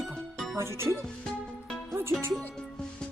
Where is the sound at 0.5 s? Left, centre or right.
Right.